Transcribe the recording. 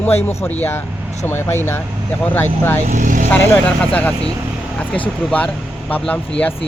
আইমু করিয়া সময় পাই না। এখন রাইত প্রায় 9:30টার কাছাকাছি। আজকে শুক্রবার, ভাবলাম ফ্রি আছি।